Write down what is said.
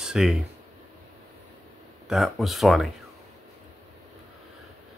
See, that was funny.